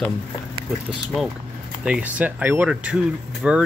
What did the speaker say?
Them with the smoke. They sent. I ordered two versions.